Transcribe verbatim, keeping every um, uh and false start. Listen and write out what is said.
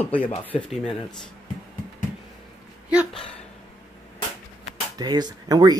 Probably about fifty minutes. Yep. Days. And we're